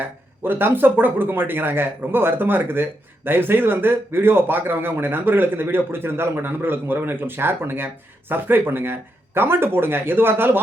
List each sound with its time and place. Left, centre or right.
0.4 s speech: right